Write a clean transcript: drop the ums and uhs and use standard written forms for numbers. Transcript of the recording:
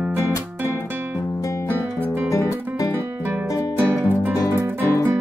(no speech)